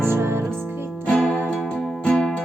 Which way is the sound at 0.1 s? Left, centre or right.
Right.